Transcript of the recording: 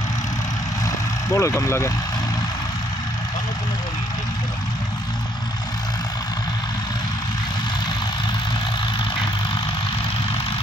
बोलो कम लगे।